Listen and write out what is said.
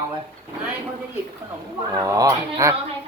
ไม่เขาจะหยิบขนม อ๋ออ่ะ